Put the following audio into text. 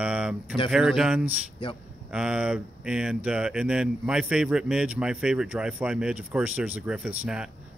Comparadun. Yep. And then my favorite midge, my favorite dry fly midge, of course, there's the Griffith's gnat.